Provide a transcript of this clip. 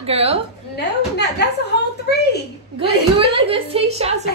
Girl. No, not that's a whole 3. Good. You were like, let's take shots.